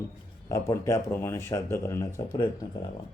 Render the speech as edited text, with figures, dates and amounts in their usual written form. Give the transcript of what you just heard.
आपण त्याप्रमाणे श्राद्ध करण्याचा प्रयत्न करावा.